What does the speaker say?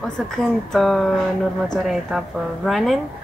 O să cânt în următoarea etapă Runnin'.